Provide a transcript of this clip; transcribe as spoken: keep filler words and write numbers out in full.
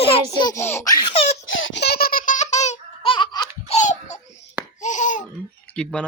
Cake Bana.